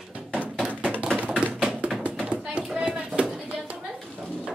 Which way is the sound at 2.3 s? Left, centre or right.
Right.